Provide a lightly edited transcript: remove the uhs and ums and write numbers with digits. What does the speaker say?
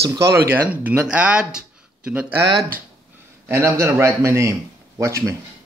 Some color again. Do not add. Do not add. And I'm gonna write my name. Watch me.